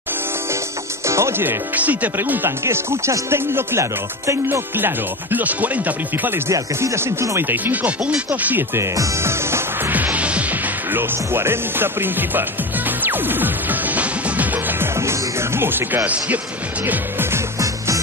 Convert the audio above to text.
Oye, si te preguntan qué escuchas, tenlo claro, tenlo claro. Los 40 principales de Algeciras en tu 95.7. Los 40 principales. Música siempre, siempre.